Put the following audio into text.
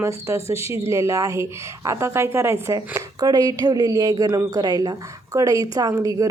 मस्त असं शिजलेलं आहे. आता काय करायचं आहे, कढई ठेवलेली आहे गरम करायला. कढई चांगली गरम.